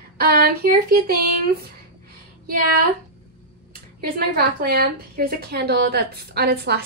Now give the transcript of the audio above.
Here are a few things. Yeah. Here's my rock lamp. Here's a candle that's on its last